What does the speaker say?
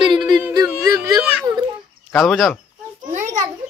ଗାଧବୁ ଚାଲ। ନାଇଁ ଗାଧବୁ।